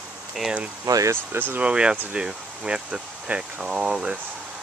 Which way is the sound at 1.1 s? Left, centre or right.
Right.